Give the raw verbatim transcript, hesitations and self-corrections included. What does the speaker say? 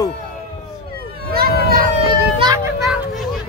Knock him out, Biggie! Knock him out, Biggie!